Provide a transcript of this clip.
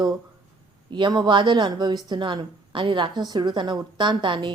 యమబాధలు అనుభవిస్తున్నాను అని రాక్షసుడు తన వృత్తాంతాన్ని.